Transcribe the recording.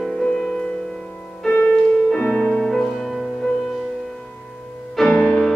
(no speech)